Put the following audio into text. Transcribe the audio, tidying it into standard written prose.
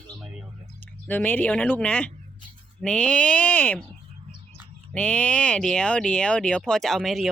โดยไม้เรียวนะลูกนะ นี่ นี่ เดี๋ยว เดี๋ยว เดี๋ยวพ่อจะเอาไม้เรียว